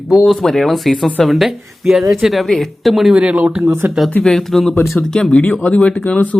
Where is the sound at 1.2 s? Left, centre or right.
Centre.